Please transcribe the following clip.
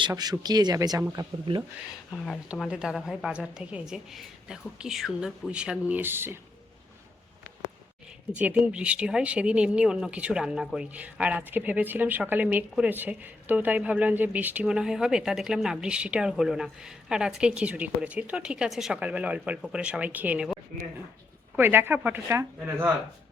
সব শুকিয়ে যাবে জামা কাপড়গুলো। আর তোমাদের দাদাভাই বাজার থেকে এই যে দেখো কি সুন্দর পুঁই শাক নিয়ে এসছে। যেদিন বৃষ্টি হয় সেদিন এমনি অন্য কিছু রান্না করি, আর আজকে ভেবেছিলাম সকালে মেঘ করেছে, তো তাই ভাবলাম যে বৃষ্টি মনে হয় হবে, তা দেখলাম না বৃষ্টিটা আর হলো না। আর আজকেই খিচুড়ি করেছি, তো ঠিক আছে সকালবেলা অল্প অল্প করে সবাই খেয়ে নেব। কই দেখা ফটোটা। ধর।